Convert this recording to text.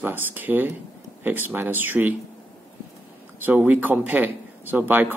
Plus k x minus 3. So we compare. So by